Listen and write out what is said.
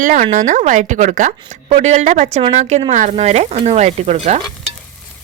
നല്ലവണ്ണം ഒന്ന് വഴറ്റി കൊടുക്കുക. പൊടികളുടെ പച്ചമണമൊക്കെ ഒന്ന് മാറുന്നവരെ ഒന്ന് വഴറ്റി കൊടുക്കുക.